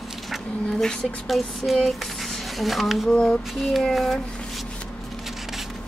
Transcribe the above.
Another 6x6, an envelope here.